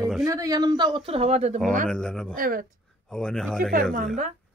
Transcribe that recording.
Yine de yanımda otur hava dedim ona. Havanın ellerine bak. Evet. Hava ne hale geldi ya.